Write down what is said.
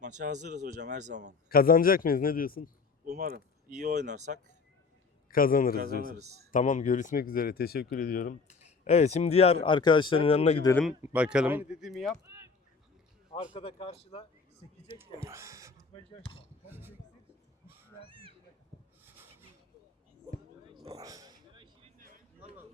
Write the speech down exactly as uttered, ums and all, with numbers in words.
Maça hazırız hocam her zaman. Kazanacak mıyız? Ne diyorsun? Umarım iyi oynarsak Kazanırız diyorsun. kazanırız. Tamam, görüşmek üzere. Teşekkür ediyorum. Evet, şimdi diğer arkadaşların yanına gidelim. Bakalım. Aynı dediğimi yap. Arkada karşıla. Sekecek ya. Tutmaya çalışma. Top seksin.